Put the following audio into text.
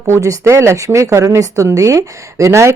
పూజిస్తే లక్ష్మీ కరుణిస్తుంది. వినాయక.